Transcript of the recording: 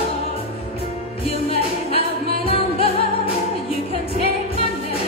You may have my number, you can take my name.